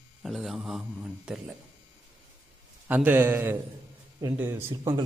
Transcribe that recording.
அல்லது ஆமான்னு தெரில. அந்த ரெண்டு சிற்பங்கள்.